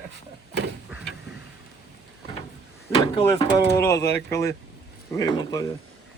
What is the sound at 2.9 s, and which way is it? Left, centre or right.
Speech, centre.